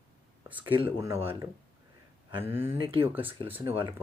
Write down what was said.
Skill ఉన్నవాళ్ళు అన్నిటి యొక్క స్కిల్స్ని వాళ్ళు.